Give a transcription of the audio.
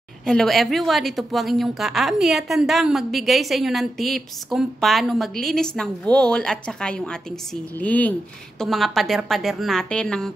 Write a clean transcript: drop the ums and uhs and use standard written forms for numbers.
Hello everyone! Ito po ang inyong kaami at handang magbigay sa inyo ng tips kung paano maglinis ng wall at saka yung ating ceiling. Itong mga pader-pader natin ng